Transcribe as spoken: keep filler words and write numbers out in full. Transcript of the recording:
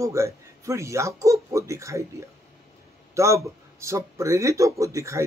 हो गए। फिर याकूब को दिखाई दिया, तब सब प्रेरितों को दिखाई।